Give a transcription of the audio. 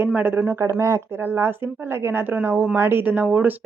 ಏನು ಮಾಡಿದ್ರೂ ಕಡಿಮೆ ಆಗ್ತಿರಲ್ಲ. ಸಿಂಪಲ್ಲಾಗಿ ಏನಾದರೂ ನಾವು ಮಾಡಿ ಇದನ್ನು ಓಡಿಸ್ಬೇಕು.